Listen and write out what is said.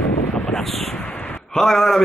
Abraço. Fala galera,